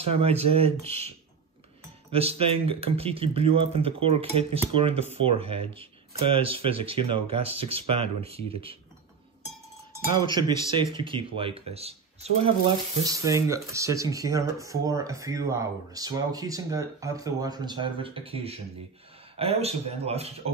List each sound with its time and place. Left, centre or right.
0.0 s speech: centre
10.7 s speech: centre